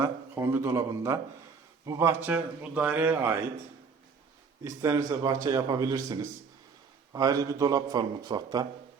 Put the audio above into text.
Kombi dolabında. Bu bahçe bu daireye ait. İstenirse bahçe yapabilirsiniz. Ayrı bir dolap var mutfakta.